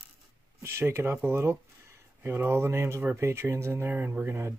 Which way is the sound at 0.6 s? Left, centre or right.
Right.